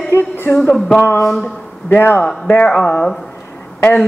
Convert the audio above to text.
It to the bond thereof, and